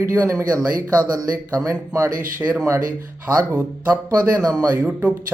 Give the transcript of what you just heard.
Video ನಿಮಗೆ like ಆದಲ್ಲಿ comment ಮಾಡಿ, ಶೇರ್ ಮಾಡಿ ಹಾಗೂ ತಪ್ಪದೇ ನಮ್ಮ ಯೂಟ್ಯೂಬ್.